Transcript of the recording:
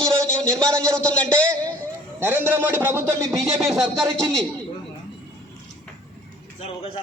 ఈరోజు నిర్మాణం జరుగుతుందంటే నరేంద్ర మోడీ ప్రభుత్వం, మీ బీజేపీ సర్కార్ ఇచ్చింది.